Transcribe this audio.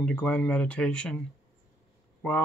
To Glenn Meditation. Well,